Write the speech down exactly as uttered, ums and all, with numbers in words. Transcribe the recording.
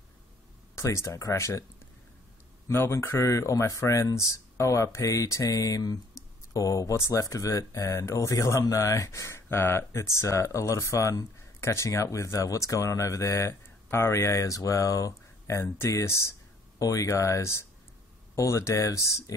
Please don't crash it. Melbourne crew, all my friends, O R P team, or what's left of it, and all the alumni. Uh, it's uh, a lot of fun catching up with uh, what's going on over there. R E A as well, and D S, all you guys, all the devs.